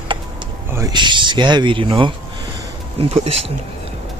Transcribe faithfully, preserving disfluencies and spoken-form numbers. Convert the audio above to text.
Oh, it's scary, you know. Let me put this in.